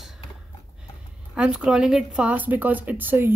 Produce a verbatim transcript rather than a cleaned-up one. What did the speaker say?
I'm scrolling it fast because it's a